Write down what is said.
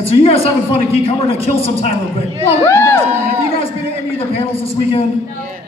So you guys having fun at GeekCon? We're gonna kill some time real quick. Have you guys been to any of the panels this weekend?